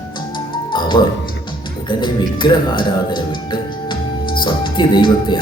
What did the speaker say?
അവർ ഉടനെ വിഗ്രഹാരാധന വിട്ട് സത്യദൈവത്തെ.